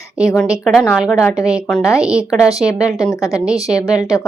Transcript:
ఇదిగోండి ఇక్కడ నాలుగో డాట్ వేయకుండా ఇక్కడ షేప్ బెల్ట్ ఉంది కదండి, ఈ షేప్ బెల్ట్ ఒక